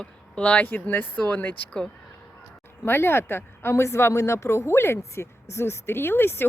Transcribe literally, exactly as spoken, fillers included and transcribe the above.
Лагідне сонечко. Малята, а ми з вами на прогулянці зустріли сьогодні.